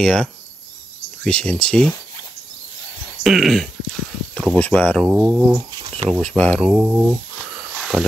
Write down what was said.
Ya, efisiensi. Terobos baru, terobos baru pada.